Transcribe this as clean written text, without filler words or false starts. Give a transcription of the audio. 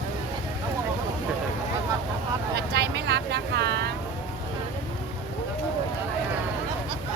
เปิดใจไม่รับนะคะ